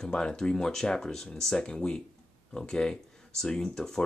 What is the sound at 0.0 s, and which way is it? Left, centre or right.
Speech, centre.